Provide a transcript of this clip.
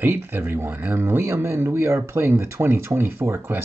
8th, everyone. I'm Liam, and we are playing the 2024 Quest.